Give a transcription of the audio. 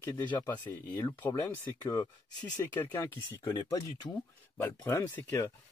Qui est déjà passé. Et le problème, c'est que si c'est quelqu'un qui s'y connaît pas du tout, bah, le problème, c'est que